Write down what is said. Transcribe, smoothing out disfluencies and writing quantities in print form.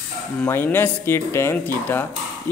Minus के tan theta.